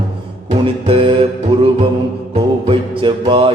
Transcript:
குனித்த புருவமும் கோவை செவ்வாய்.